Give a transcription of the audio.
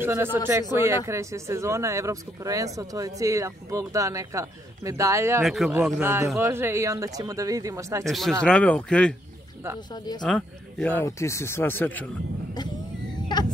Što nas očekuje, kreće sezona, evropsko prvenstvo, to je cilj, ako Bog da neka medalja. Neka Bog da, da. Bože, i onda ćemo da vidimo šta ćemo. Jeste zdrave, okej? Da. A? Jao, ti si sva sečena.